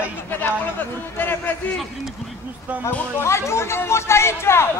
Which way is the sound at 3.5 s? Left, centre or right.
Left.